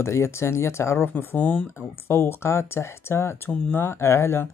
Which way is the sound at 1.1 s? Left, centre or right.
Left.